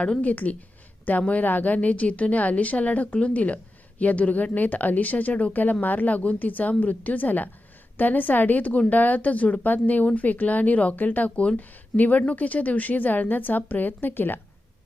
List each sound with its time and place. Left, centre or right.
0.0 s a woman's voice: left